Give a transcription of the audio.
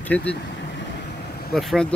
Tinted. Left front.